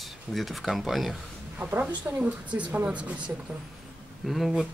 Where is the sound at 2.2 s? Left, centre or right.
Right.